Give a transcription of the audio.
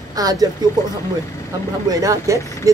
A Jeff tũgũkorwo hamwe nake.